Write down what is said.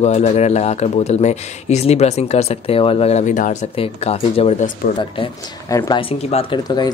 Oil वगैरह लगाकर बोतल में ईजिली ब्रशिंग कर सकते हैं, ऑयल वगैरह भी डाल सकते हैं। काफ़ी ज़बरदस्त प्रोडक्ट है। एंड प्राइसिंग की बात करें तो गाइस।